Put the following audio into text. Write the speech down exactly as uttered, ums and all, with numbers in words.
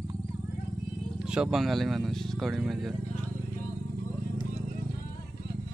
সব বাঙালি মানুষ করিমগঞ্জের।